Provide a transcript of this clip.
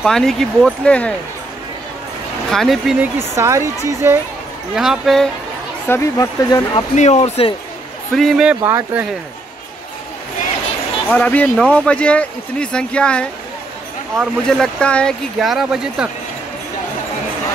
पानी की बोतलें हैं, खाने पीने की सारी चीज़ें यहाँ पे सभी भक्तजन अपनी ओर से फ्री में बांट रहे हैं। और अभी 9 बजे इतनी संख्या है और मुझे लगता है कि 11 बजे तक।